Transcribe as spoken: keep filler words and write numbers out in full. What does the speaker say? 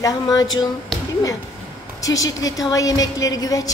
Lahmacun, değil mi? Çeşitli tava yemekleri, güveç.